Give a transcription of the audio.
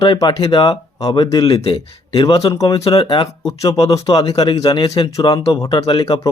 পাঠিয়ে দেওয়া হবে দিল্লিতে। নির্বাচন কমিশনের এক উচ্চপদস্থ আধিকারিক জানিয়েছেন, চূড়ান্ত ভোটার তালিকা।